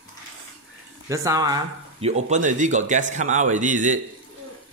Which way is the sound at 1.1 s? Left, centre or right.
Centre.